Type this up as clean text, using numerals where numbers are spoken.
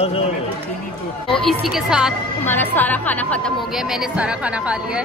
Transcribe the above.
तो इसी के साथ हमारा सारा खाना ख़त्म हो गया, मैंने सारा खाना खा लिया है।